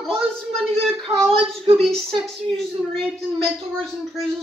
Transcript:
All this money to go to college, go be sex abused and raped and mentors in prison.